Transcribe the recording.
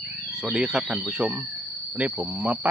สวัสดีครับท่านผู้ชม วันนี้ผมมาปะ